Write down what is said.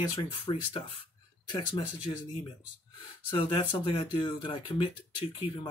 Answering free stuff, text messages and emails. So that's something I do that I commit to keeping.